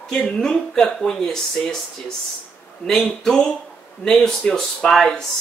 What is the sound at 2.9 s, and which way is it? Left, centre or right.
Speech, centre.